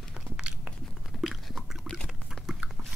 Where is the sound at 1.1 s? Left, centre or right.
Centre.